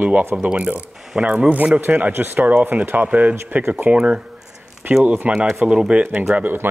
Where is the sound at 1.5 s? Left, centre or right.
Right.